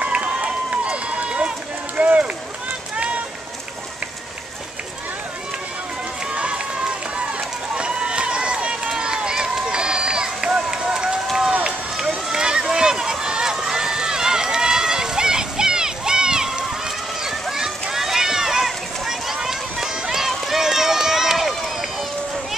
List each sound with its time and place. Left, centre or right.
0.0 s run: right
6.3 s run: right
12.3 s run: centre
17.2 s a sound: centre